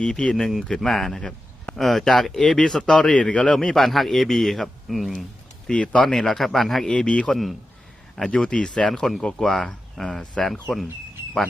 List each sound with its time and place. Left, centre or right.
0.0 s speech: centre
3.6 s speech: centre
5.6 s speech: centre
6.8 s speech: centre
7.3 s speech: centre
8.2 s speech: centre
8.9 s speech: centre